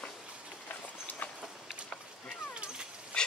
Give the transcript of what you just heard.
(no speech)